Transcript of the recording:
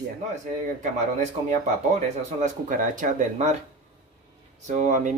No, ese camarón es comida para pobres, esas son las cucarachas del mar. Eso a mí.